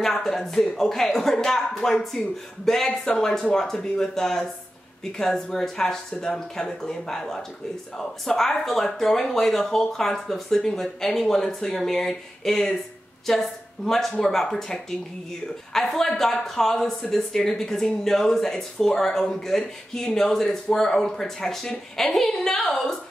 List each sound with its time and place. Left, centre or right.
0.0 s speech: centre